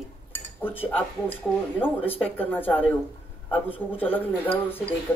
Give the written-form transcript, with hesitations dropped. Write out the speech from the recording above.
कुछ आपको उसको रिस्पेक्ट करना चाह रहे हो, आप उसको कुछ अलग निगाहों से देख।